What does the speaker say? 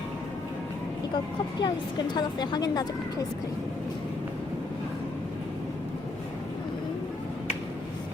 이거 커피 아이스크림 찾았어요. 하겐다즈 커피 아이스크림.